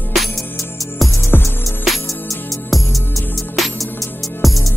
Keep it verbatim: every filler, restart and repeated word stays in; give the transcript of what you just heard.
(no speech)